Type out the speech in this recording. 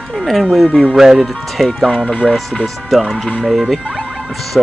And then we'll be ready to take on the rest of this dungeon, maybe. If so.